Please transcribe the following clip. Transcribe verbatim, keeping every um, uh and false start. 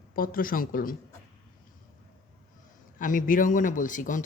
পত্র সংকলন। আমি বীরাঙ্গনা বলছি। গ্রন্থ।